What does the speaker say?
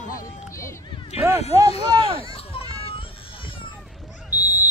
Run, run, run!